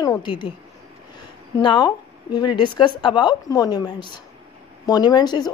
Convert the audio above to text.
होती थी। Now we will discuss about monuments. Monuments is